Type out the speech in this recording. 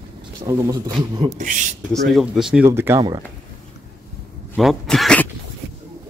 Het is allemaal zo droog. Dat is niet op de camera. Wat?